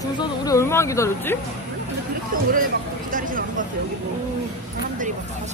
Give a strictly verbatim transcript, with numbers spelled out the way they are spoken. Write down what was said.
줄 서서 우리 얼마나 기다렸지? 근데 그렇게 오래 막 기다리진 않은 것 같아. 여기 뭐 사람들이 막.